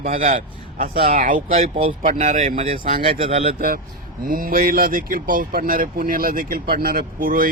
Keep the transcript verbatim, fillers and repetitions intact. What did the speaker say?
भागात असा अवकाळी पाऊस पडणार आहे. म्हणजे सांगायचं झालं तर मुंबईला देखील पाऊस पडणार आहे, पुण्याला देखील पडणार आहे, पूर्व.